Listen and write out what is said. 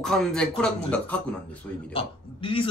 完全、これはもうだから核なんで、そういう意味では。あ、リリース。